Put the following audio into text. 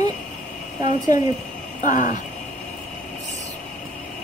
Balance it on your.